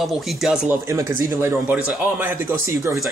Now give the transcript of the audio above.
Level, he does love Emma, because even later on, Bodhi's like, oh, I might have to go see your girl. He's like,